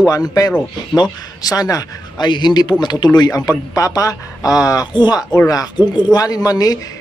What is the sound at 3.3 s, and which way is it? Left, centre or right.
A man's voice, left.